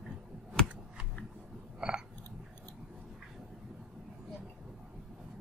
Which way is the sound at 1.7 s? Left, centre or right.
Centre.